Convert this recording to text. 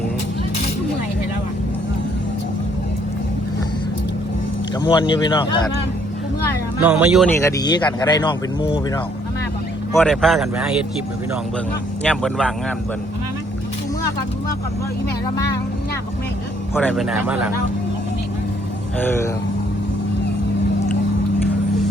มันก็เมื่อยเลยแล้วอ่ะ กระมวลอยู่พี่น้องครับ กูเมื่อยแล้ว น้องมาอยู่นี่ก็ดีกันก็ได้น้องเป็นหมู่พี่น้อง มามาบอก พอได้พากันไปหาเฮ็ดคลิปให้พี่น้องเบิ่งย่ำเบิ่นว่างงานเบิ่น มาไหม กูเมื่อก่อนกูเมื่อก่อนเพราะอีแม่เรามาหน้าบอกแม่เด้อ พอได้ไปหน้ามาหลัง เออ